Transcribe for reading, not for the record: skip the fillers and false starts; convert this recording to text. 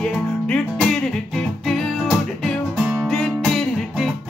Yeah. Do do do do do do do do do do do.